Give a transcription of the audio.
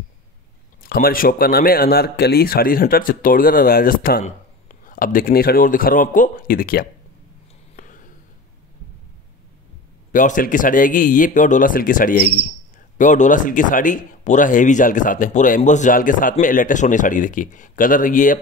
हमारी शॉप का नाम है अनारकली साड़ी सेंटर, चित्तौड़गढ़, राजस्थान। अब देखने साड़ी और दिखा रहा हूँ आपको, ये देखिए आप, प्योर सिल्क की साड़ी आएगी, ये प्योर डोला सिल्क की साड़ी आएगी। प्योर डोला सिल्क की साड़ी पूरा हेवी जाल के साथ में, पूरा एम्बोस जाल के साथ में लेटेस्ट होने साड़ी। देखिए कलर ये।